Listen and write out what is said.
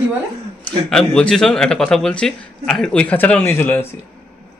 আমি বলছি শোন, একটা কথা বলছি, আর ওই খাঁচাটাও নিয়ে চলে আসি।